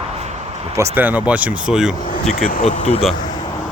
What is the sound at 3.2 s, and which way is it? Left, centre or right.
Vehicle, left.